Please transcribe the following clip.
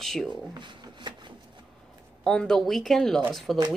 You on the weekend loss for the